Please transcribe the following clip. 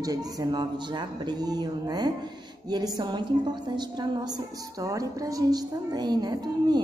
Dia 19 de abril, né? E eles são muito importantes para a nossa história e para a gente também, né, turminha?